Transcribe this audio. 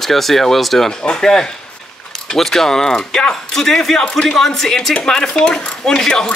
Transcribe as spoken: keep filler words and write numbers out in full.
Let's go see how Will's doing. Okay. What's going on? Yeah, today we are putting on the intake manifold and we are